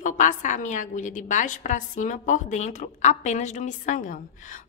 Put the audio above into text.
Vou passar a minha agulha de baixo para cima por dentro apenas do miçangão.